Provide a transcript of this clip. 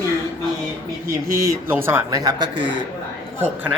มีทีมที่ลงสมัครนะครับก็คือ 6 คณะ